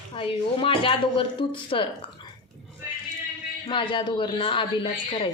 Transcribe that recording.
अयो, माझ्या अगोदर तूच सर, माझ्या अगोदर ना आबीलाच करायचं.